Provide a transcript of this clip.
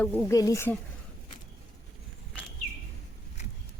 ઉગેલી છે.